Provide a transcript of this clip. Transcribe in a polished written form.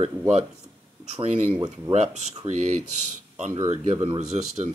What training with reps creates under a given resistance.